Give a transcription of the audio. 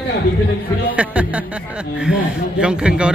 Zoo kawg nkaus.